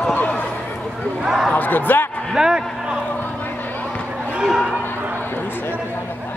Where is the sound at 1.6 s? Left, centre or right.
Left.